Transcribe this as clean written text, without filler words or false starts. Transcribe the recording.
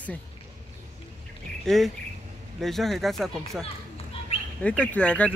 Et les gens regardent ça comme ça. Et quand tu regardes.